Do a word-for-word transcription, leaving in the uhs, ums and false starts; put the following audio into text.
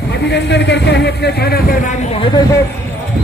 अभिनंदन करता हूँ अपने थाना प्रभारी महोदय को।